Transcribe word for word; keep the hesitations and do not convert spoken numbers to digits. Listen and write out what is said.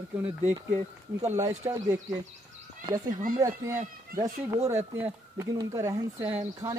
के उन्हें देख के, उनका लाइफस्टाइल देख के, जैसे हम रहते हैं वैसे ही वो रहते हैं, लेकिन उनका रहन सहन, खाने।